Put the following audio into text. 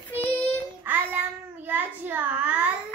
Fil. Alam yaj'al.